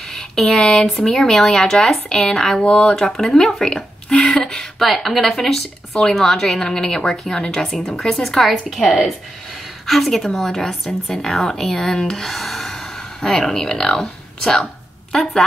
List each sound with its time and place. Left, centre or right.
0.1 s speech: centre
2.6 s speech: left
3.1 s a woman's voice: centre